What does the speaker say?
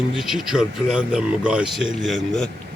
İndiki körpülərlə müqayisə eləyəndə.